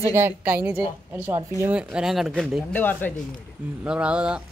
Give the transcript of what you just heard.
ഒക്കെ കഴിഞ്ഞിട്ട് ഒരു ഷോർട്ട് ഫിലിം വരാൻ കിടക്കുന്നുണ്ട്. രണ്ട് പാർട്ടായിട്ട്. നമ്മളെ പ്രാവ്.